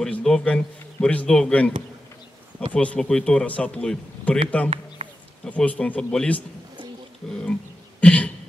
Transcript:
Boris Dovgani. Boris Dovgani a fost locuitor a satului Pârâta, a fost un fotbalist.